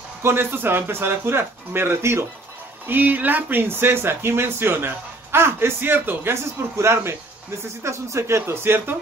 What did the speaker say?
Con esto se va a empezar a curar. Me retiro. Y la princesa aquí menciona: ah, es cierto, gracias por curarme. Necesitas un secreto, ¿cierto?